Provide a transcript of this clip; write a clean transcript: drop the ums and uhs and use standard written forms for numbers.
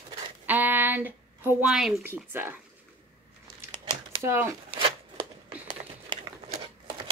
and Hawaiian pizza. So,